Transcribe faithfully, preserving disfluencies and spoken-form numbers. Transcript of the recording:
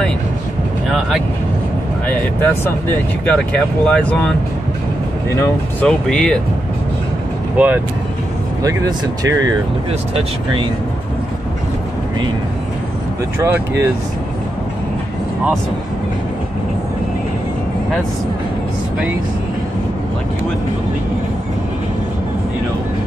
You know, I, I if that's something that you gotta capitalize on, you know, so be it. But look at this interior. Look at this touchscreen. I mean, the truck is awesome. Has space like you wouldn't believe. You know.